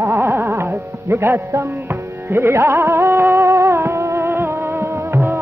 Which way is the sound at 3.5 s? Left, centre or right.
Right.